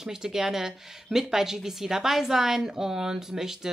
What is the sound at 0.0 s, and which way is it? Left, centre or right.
Speech, centre.